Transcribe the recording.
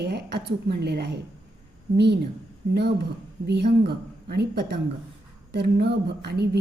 पर्याय अचूक म्हणलेला आहे. मीन, नभ, विहंग आणि पतंग. तर नभ आणि